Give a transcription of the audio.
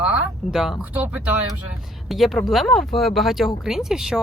Да. Хто питає вже? Є проблема в багатьох українців, що